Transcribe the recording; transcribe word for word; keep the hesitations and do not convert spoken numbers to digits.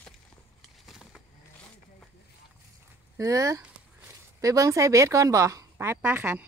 เออ ไปเบิ่งใส่เบ็ดก่อนบ่ไปป้าขัน